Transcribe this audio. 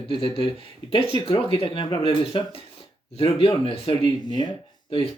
I te trzy kroki tak naprawdę, wiesz co, zrobione solidnie, to jest.